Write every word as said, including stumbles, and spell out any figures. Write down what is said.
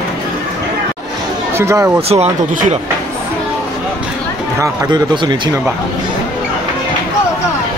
现在我吃完走出去了，你看排队的都是年轻人吧？